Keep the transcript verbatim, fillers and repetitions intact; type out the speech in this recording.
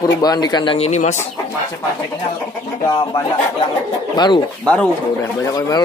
Perubahan di kandang ini, Mas? Pancek-panceknya udah banyak yang baru. Baru. Udah banyak yang baru.